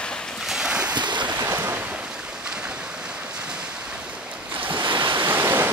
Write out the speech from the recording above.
(no speech)